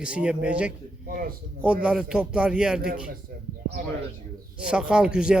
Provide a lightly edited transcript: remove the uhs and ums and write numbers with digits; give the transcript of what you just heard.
Yenmeyecek. Onları toplar yerdik. Sakal güzel.